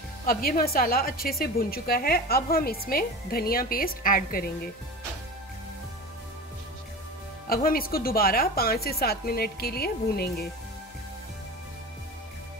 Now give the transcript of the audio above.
अब ये मसाला अच्छे से भुन चुका है। अब हम इसमें धनिया पेस्ट ऐड करेंगे। अब हम इसको दोबारा 5 से 7 मिनट के लिए भूनेंगे।